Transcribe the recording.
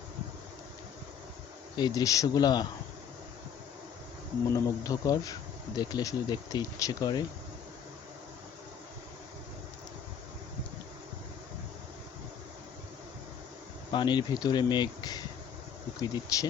এই দৃশ্যগুলা মনোমুগ্ধকর, দেখলে শুধু দেখতে ইচ্ছে করে। পানির ভিতরে মেঘ উঁকি দিচ্ছে।